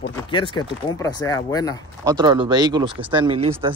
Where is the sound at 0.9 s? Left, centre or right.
Centre.